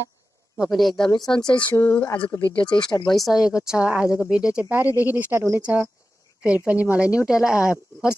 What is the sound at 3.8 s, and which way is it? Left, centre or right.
Speech, centre.